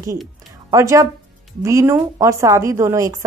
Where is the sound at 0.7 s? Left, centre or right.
Centre.